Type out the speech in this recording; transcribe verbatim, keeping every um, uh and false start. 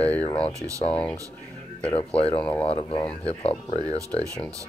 Raunchy songs that are played on a lot of um, hip-hop radio stations.